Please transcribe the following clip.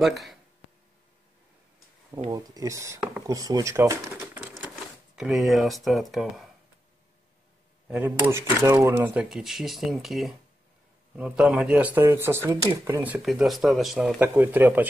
Так. Вот из кусочков клея остатков. Грибочки довольно-таки чистенькие. Но там, где остаются следы, в принципе, достаточно вот такой тряпочкой.